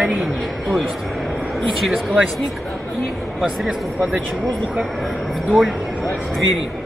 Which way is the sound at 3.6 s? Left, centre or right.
Centre.